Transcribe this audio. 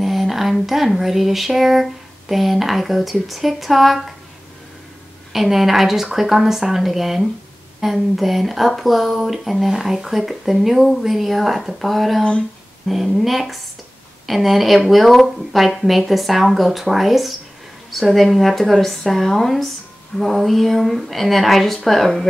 Then I'm done, ready to share. Then I go to TikTok, and then I just click on the sound again, and then upload, and then I click the new video at the bottom, and then next, and then it will like make the sound go twice. So then you have to go to sounds, volume, and then I just put a